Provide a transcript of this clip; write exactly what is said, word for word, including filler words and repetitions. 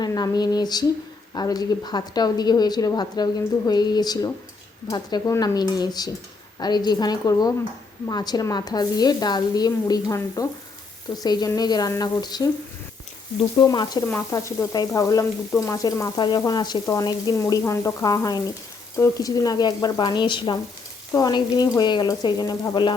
নামিয়ে নিয়েছি। আর ওদিকে ভাতটা ওদিকে হয়েছিল, ভাতটাও কিন্তু হয়ে গিয়েছিলো, ভাতটাকেও নামিয়ে নিয়েছি। আর এই যেখানে করব মাছের মাথা দিয়ে ডাল দিয়ে মুড়ি ঘন্ট, তো সেই জন্যই যে রান্না করছি। দুটো মাছের মাথা ছিল, তাই ভাবলাম দুটো মাছের মাথা যখন আছে তো অনেক দিন মুড়ি ঘন্ট খাওয়া হয়নি, তো কিছুদিন আগে একবার বানিয়েছিলাম, তো অনেক দিনই হয়ে গেল, সেই জন্য ভাবলাম।